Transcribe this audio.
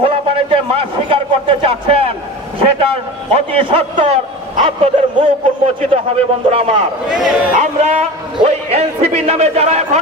খোলা পানিতে মাছ শিকার করতে চাচ্ছেন, সেটার অতি সত্বর আপনাদের মুখ উন্মোচিত হবে। বন্ধুরা আমার, আমরা ওই এনসিপির নামে যারা এখন